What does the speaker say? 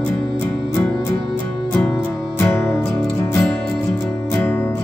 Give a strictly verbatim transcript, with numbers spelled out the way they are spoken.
(no speech)